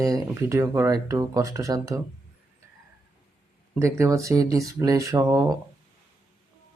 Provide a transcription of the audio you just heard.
Video করা একটু কষ্টসাধ্য। দেখতে পাচ্ছি ডিসপ্লে সহ।